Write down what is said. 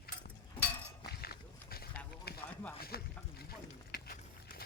Tago ko ba? Makulit.